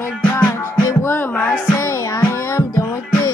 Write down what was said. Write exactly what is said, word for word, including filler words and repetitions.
Die. Yeah, what am I saying? I am done with this.